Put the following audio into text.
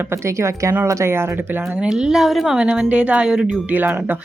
അപ്പത്തേക്ക് വയ്ക്കാനുള്ള തയ്യാറെടുപ്പിലാണ്. അങ്ങനെ എല്ലാവരും അവനവന്റേതായ ഒരു ഡ്യൂട്ടിയിലാണ് കേട്ടോ.